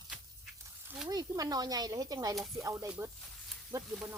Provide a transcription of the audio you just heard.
อุ้ยคือมันหนอใหญ่เลยเฮ็ดจังไดล่ะสิเอาได้เบิดเบิดอยู่บ่นอ